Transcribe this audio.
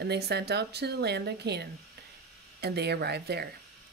And they sent out to the land of Canaan, and they arrived there.